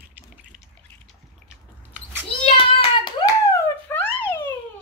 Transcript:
Ja, gut, fein.